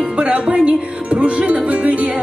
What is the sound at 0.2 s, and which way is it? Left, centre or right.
Music, right.